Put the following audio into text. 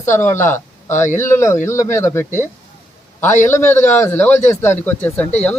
Sir వాళ్ళ ఇళ్ళ మీద పెట్టి ఆ ఇళ్ళ మీదుగా లెవెల్ చేసే దానికి వచ్చేసి అంటే.